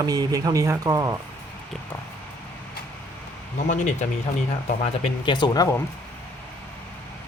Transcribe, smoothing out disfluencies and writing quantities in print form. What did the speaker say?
มีเพียงเท่านี้ฮะ ก็เก็บก่อน normal unit จะมีเท่านี้ฮะ ต่อมาจะเป็นเกรด0นะครับผม